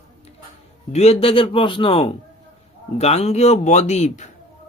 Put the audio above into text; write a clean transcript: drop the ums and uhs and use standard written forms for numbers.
দুয়ের দাগের প্রশ্ন, গাঙ্গেয় বদ্বীপ।